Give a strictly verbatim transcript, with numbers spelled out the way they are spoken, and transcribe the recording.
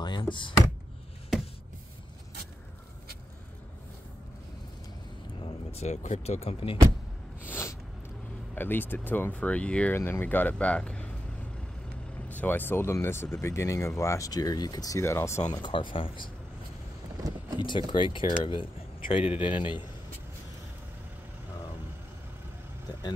Alliance. Um, it's a crypto company. I leased it to him for a year and then we got it back. So I sold him this at the beginning of last year. You could see that also on the Carfax. He took great care of it, traded it in in a, um, the end.